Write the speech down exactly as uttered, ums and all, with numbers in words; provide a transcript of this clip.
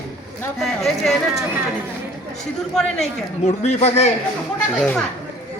হ্যাঁ, এই যে এনার ছবিটা নিন। সিঁদুর পরে নাই কেন? মুরবি পাকে।